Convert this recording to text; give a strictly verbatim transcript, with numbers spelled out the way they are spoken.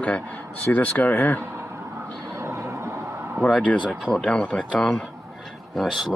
Okay, see this guy right here? What I do is I pull it down with my thumb, and I slowly.